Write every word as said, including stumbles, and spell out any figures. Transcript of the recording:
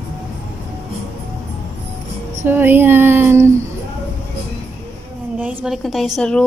So, ayan. Ayan guys, balik na tayo sa room.